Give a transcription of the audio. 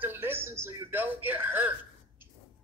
To listen so you don't get hurt.